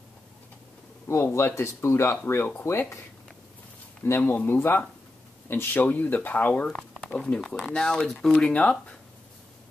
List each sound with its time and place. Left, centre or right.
1.0 s speech: left
4.0 s speech: left
6.8 s a sound: centre
7.2 s speech: centre